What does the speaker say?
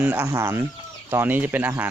อาหาร ตอนนี้จะเป็นอาหาร